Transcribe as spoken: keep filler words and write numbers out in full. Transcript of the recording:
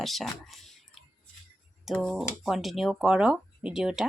আসা। তো কন্টিনিউ করো ভিডিওটা।